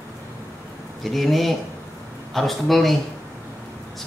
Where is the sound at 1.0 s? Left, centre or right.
Centre.